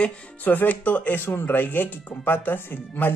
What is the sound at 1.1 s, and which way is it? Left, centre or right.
Speech, left.